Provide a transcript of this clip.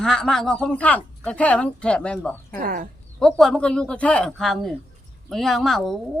หะมาเนาะของทางกระแทมันแทบแม่นบ่ ค่ะ กกล้วยมันก็อยู่กระแทข้างนี่มันย่างมาโอ้